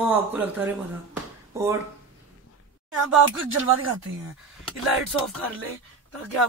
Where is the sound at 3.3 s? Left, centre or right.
Right.